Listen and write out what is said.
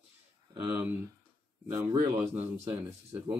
Now I'm realising as I'm saying this, he said when